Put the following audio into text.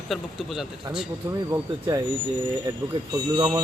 আপনার বক্তব্য জানতে চাচ্ছি। আমি প্রথমেই বলতে চাই যে অ্যাডভোকেট ফজলুর রহমান।